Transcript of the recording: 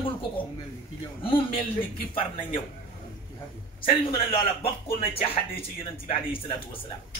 Nangul ko. Mu mel ni ki ñëw na. Mu mel ni ki far na ñëw. Ci hadis. Sëriñ bi mu ne loola bokk na ci xadiisu yonent bi alayhi salaatu wasalaam.